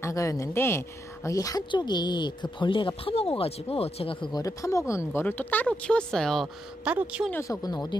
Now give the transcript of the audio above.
아가였는데 이 한쪽이 그 벌레가 파먹어가지고 제가 그거를 파먹은 거를 또 따로 키웠어요. 따로 키운 녀석은 어디